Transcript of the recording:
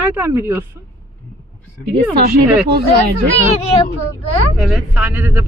Nereden biliyorsun? Bir de sahnede Evet. poz verdi. Yeri yapıldı. Evet, sahnede de.